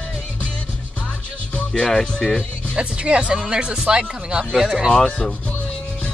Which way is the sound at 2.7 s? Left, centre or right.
Right.